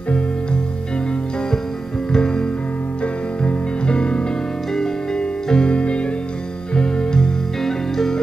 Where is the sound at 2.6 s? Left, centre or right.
Left; by 7.5 s centre.